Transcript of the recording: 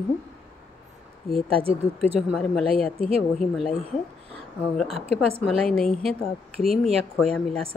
हूँ। ये ताज़े दूध पे जो हमारे मलाई आती है वही मलाई है। और आपके पास मलाई नहीं है तो आप क्रीम या खोया मिला सकते।